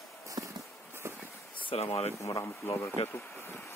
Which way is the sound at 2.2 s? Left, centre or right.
Left.